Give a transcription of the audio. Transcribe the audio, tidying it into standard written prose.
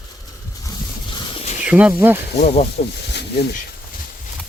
Şuna bir bak. Ona baktım. Yemiş.